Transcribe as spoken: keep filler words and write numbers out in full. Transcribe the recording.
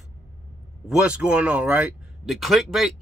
What's going on, right? The clickbait.